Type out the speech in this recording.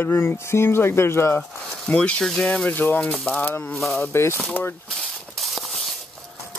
Bedroom. It seems like there's a moisture damage along the bottom baseboard.